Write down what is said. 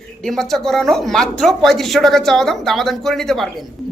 ডিম বাচ্চা করানো, মাত্র 3500 টাকা চাওয়া দাম, দামাদামি করে নিতে পারবেন।